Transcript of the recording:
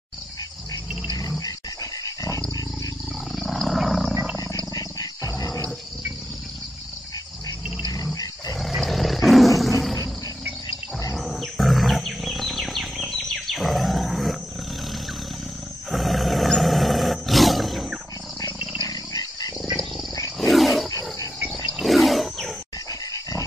(no speech)